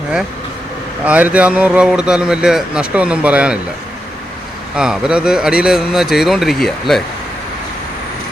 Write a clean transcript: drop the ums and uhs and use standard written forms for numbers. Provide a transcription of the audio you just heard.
1400 രൂപ കൊടുത്താലും വലിയ നഷ്ടമൊന്നും പറയാനില്ല. അവരത് അടിയിൽ നിന്ന് ചെയ്തുകൊണ്ടിരിക്കുക അല്ലേ.